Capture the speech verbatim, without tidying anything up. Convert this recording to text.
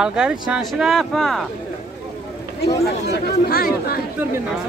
Болгари чанд шуда, апа?